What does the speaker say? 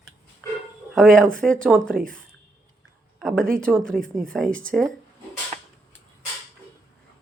હવે આવશે 34. આ બધી 34ની સાઇઝ છે.